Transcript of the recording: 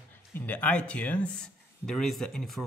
In the iTunes there is the information.